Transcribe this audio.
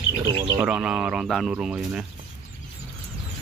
Ora ana 2 tahun urung kayane.